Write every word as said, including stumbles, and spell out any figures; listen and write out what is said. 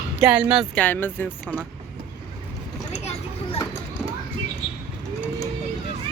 Gelmez gelmez insana. Bana geldi.